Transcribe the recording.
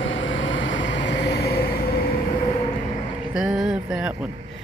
Love that one.